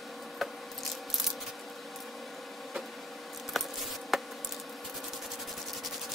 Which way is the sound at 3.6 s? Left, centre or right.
Centre.